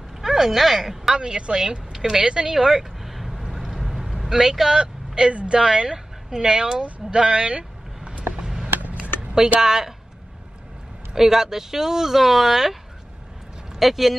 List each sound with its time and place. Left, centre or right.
0.2 s a sound: centre
1.1 s speech: right
2.5 s vehicle: centre
4.5 s speech: centre
4.7 s vehicle: right
5.5 s speech: right
8.9 s a sound: right
9.6 s speech: centre
11.1 s speech: centre
13.7 s speech: centre